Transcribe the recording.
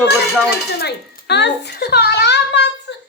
सोबत जाऊन नाही. असं.